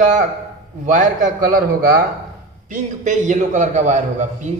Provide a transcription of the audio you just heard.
Wire का colour होगा pink पे येलो कलर का वायर होगा, पिंक।